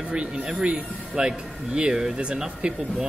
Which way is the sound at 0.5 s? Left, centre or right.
Right.